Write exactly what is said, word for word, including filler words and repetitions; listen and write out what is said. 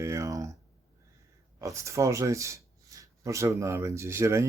Ją odtworzyć. Potrzebna będzie zieleń.